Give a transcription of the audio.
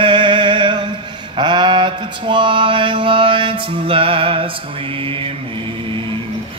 At the twilight's last gleaming,